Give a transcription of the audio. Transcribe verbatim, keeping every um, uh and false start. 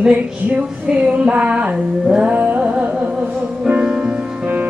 Make you feel my love.